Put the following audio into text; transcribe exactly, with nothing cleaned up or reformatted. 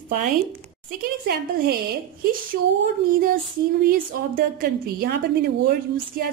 Fine. Second example है, he showed me the sceneries of the country. यहाँ पर मैंने वर्ड यूज किया।